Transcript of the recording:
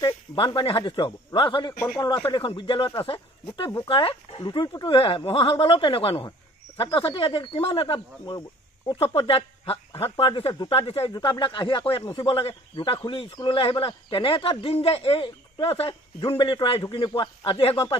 বানপানী সাদৃশ্য হ'ব। ল'ৰা ছোৱালী, কণ কণ ল'ৰা ছোৱালী এখন বিদ্যালয়ত আছে, গোটেই বোকাৰে লুটুৰি পুটুৰি হৈ আহে। ম'হৰ হাল বালেও তেনেকুৱা নহয়। ছাত্ৰ ছাত্ৰী আজি কিমান এটা উচ্চ পৰ্যায়ত হাত পাৰ দিছে, জোতা দিছে, এই জোতাবিলাক আহি আকৌ ইয়াত মুচিব লাগে, জোতা খুলি স্কুললৈ আহিব লাগে। তেনে এটা দিন যে এইটোৱে আছে, জোনবেলি তৰাই ঢুকি নোপোৱা, আজিহে গম পাইছোঁ।